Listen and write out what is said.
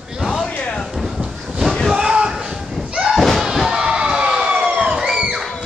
Oh yeah.